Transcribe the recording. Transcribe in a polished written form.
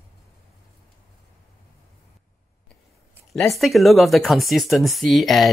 Let's take a look at the consistency and